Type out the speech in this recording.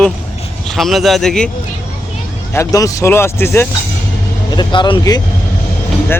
সামনে যায় দেখি একদম স্লো আসতেছে, এটা কারণ কি?